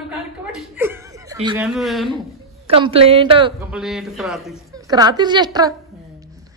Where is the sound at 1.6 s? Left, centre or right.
Centre.